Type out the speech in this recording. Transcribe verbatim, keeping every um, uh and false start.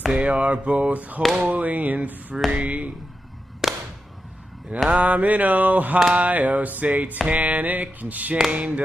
They are both holy and free. And I'm in Ohio, satanic and chained.